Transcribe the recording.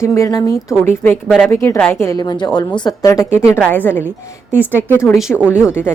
कोथिंबीर ना मी थोडी बऱ्यापैकी ड्राय केलेली, म्हणजे ऑलमोस्ट 70% ती ड्राय झालेली, 30% थोडीशी ओली होती.